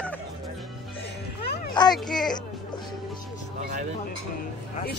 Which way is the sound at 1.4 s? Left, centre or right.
Left.